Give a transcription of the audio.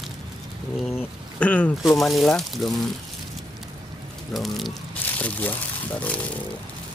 Ini plum manila belum berbuah, baru.